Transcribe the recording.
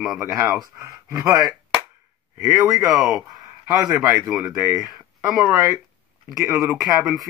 Motherfucking house. But here we go. How's everybody doing today? I'm alright. Getting a little cabin fever.